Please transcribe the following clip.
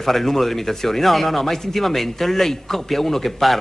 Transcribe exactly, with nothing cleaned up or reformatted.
Fare il numero delle imitazioni. No, no, no, ma istintivamente lei copia uno che parla.